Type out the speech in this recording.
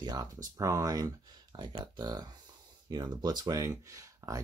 The Optimus Prime. I got the, you know, the Blitzwing. I